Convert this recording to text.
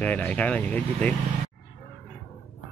Đại khái là những cái chi tiết.